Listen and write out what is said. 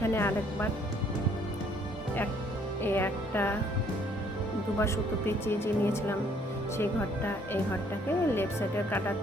এখানে আরেকবার একটা দুবার সুতো পেঁচিয়ে যে নিয়েছিলাম সেই ঘরটা, এই ঘরটাকে লেফট সাইডের কাটা।